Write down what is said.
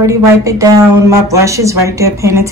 Already wipe it down. My brush is right there, paying attention.